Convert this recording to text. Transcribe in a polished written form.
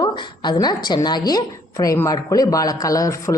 ಅದನ್ನು ಚೆನ್ನಾಗಿ ಫ್ರೈ ಮಾಡ್ಕೊಳ್ಳಿ. ಭಾಳ ಕಲರ್ಫುಲ್.